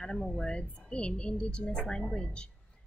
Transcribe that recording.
Animal words in Indigenous language.